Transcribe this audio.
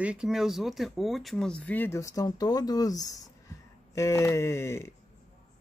E que meus últimos vídeos estão todos.